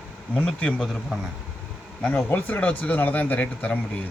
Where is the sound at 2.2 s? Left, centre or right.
Left.